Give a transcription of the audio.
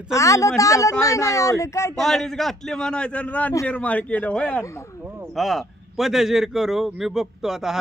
आलं तर आलं, नाही नाही आलं काय त्याला? पाळीच घातली म्हणायचं आणि रान निर्माण केलं होय अण्णा. हा पदशीर करू, मी बघतो आता.